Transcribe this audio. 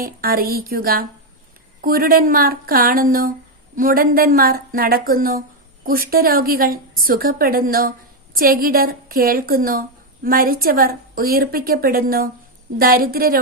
അറിയിക്കുക. കുരുടന്മാർ കാണുന്നു, മുടന്തന്മാർ നടക്കുന്നു, കുഷ്ഠരോഗികൾ സുഖപ്പെടുന്നു, ചെകിടർ കേൾക്കുന്നു, മരിച്ചവർ ഉയിർപ്പിക്കപ്പെടുന്നു, ദരിദ്രരോട്.